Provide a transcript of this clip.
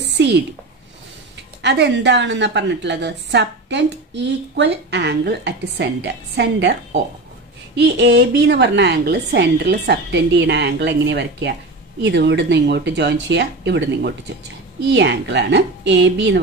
CD. അതെന്താണെന്നാ പറഞ്ഞിട്ടുള്ളത്? Subtend equal angle at centre, centre O. ഈ AB എന്ന് പറഞ്ഞ ആംഗിൾ സെന്ററിൽ സബ്റ്റൻഡ് ചെയ്യുന്ന ആംഗിൾ എങ്ങനെ വരയ്ക്കുക? ഇത് ഇവിടുന്ന് ഇങ്ങോട്ട് ജോയിൻ ചെയ്യുക, ഇവിടുന്ന് ഇങ്ങോട്ട് ജോയിൻ ചെയ്യുക. ഈ ആംഗിളാണ് AB എന്ന്.